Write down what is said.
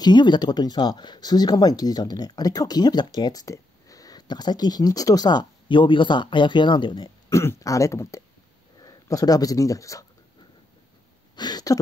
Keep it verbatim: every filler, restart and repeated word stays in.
金曜日だってことにさ、数時間前に気づいたんでね。あれ今日金曜日だっけつって。なんか最近日にちとさ、曜日がさ、あやふやなんだよね。あれと思って。まあそれは別にいいんだけどさ。ちょっと。